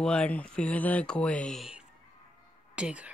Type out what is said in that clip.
One fear the grave digger.